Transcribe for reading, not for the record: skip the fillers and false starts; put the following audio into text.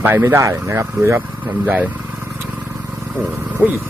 ไปไม่ได้นะครับดูครับลำไย โอ้ย